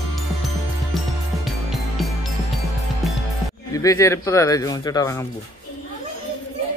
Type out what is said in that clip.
ഇത് ചെരുപ്പ് തരാം, ചോദിച്ചിട്ട് ഇറങ്ങാൻ പോകും.